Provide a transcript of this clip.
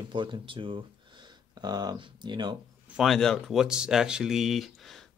Important to find out what's actually